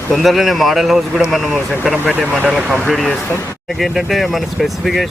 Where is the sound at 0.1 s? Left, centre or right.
Centre.